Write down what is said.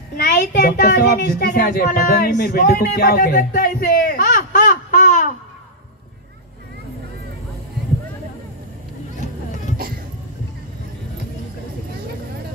9 doctor साहब, आप जल्दी से आ जाइए, पता नहीं मेरे बेटे को क्या हो गया है। सकता इसे। हा हा हा.